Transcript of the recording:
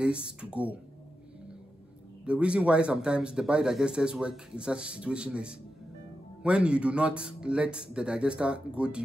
Place to go. The reason why sometimes the biodigesters work in such situation is when you do not let the digester go deep.